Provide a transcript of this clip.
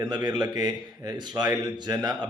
എന്ന പേരിലൊക്കെ ഇസ്രായേലിൽ ജന